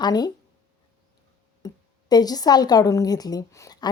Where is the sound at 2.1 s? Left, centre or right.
Left.